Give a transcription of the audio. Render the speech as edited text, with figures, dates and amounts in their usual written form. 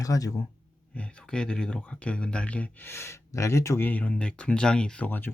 해가지고 예, 소개해 드리도록 할게요. 이건 날개 쪽에 이런데 금장이 있어가지고.